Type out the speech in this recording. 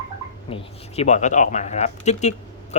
นี่คีย์บอร์ดก็จะออกมาครับ จึ๊กจึ๊กก็